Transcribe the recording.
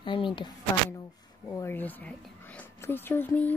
I mean the final four is right now. Please choose me.